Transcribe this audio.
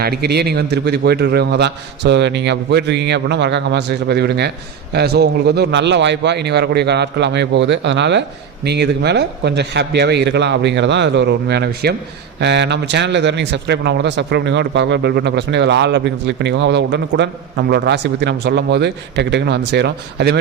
அடிக்கடியே நீங்கள் வந்து திருப்பதி போயிட்டு இருக்கிறவங்க தான். ஸோ நீங்கள் அப்படி போயிட்டுருக்கீங்க அப்படின்னா மறக்காம கமெண்ட் செக்ஷனில் பதிவிடுங்க. ஸோ உங்களுக்கு வந்து ஒரு நல்ல வாய்ப்பாக இனி வரக்கூடிய நாட்கள் அமைய போகுது. அதனால் நீங்கள் இதுக்கு மேலே கொஞ்சம் ஹாப்பியாகவே இருக்கலாம் அப்படிங்கிறது தான் அதில் ஒரு உண்மையான விஷயம். நம்ம சேனலில் இதுவரை நீங்கள் சப்ஸ்கிரைப் பண்ணாமல் தான் சப்ஸ்கிரைப் பண்ணிக்கோங்க. அப்படி பக்கத்தில் பெல் பட்டனை ப்ரெஸ் பண்ணி அதில் ஆல் அப்படிங்கிறது கிளிக் பண்ணிக்கோங்க. அப்போ உடனுக்குடன் நம்மளோட ராசி பற்றி நம்ம சொல்லும் போது டக்கு டக்குன்னு வந்து சேரும். அதே மாதிரி.